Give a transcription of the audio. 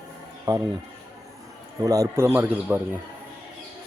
பாருங்கள், எவ்வளோ அற்புதமாக இருக்குது பாருங்கள்.